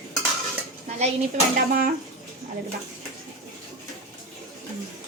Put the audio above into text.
நல்லா இனிப்பு வேண்டாமா? அதுக்கு தான்.